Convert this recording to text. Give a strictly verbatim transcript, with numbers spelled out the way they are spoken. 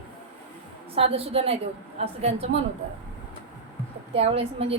साधंसुद्धा नाही देऊ, असं त्यांचं मन होतं. तर त्यावेळेस म्हणजे.